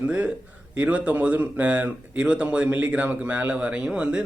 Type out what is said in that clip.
29 மில்லிகிராமுக்கு மேலே வரையும் வந்து.